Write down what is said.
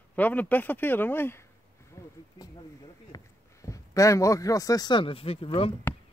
We're having a biff up here, aren't we? Ben, walk across this then if you think you run.